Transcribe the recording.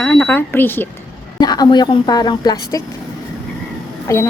Naka-preheat. Naaamoy akong parang plastic. Ayan.